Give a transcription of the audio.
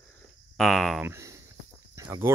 I'll go